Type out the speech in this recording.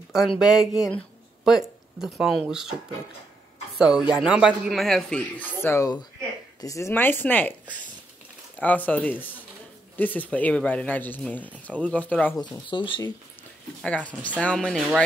Unbagging, but the phone was tripping. So y'all know I'm about to get my hair fixed. So this is my snacks. Also this is for everybody, not just me. So we're gonna start off with some sushi. I got some salmon and rice.